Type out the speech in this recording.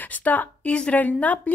Στα Ισραηλινά.